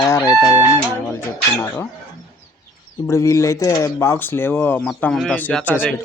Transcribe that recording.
తయారవుతాయి అని వాళ్ళు చెప్తున్నారు. ఇప్పుడు వీళ్ళైతే బాక్స్ లేవో మొత్తం అంతా సెట్ చేసి.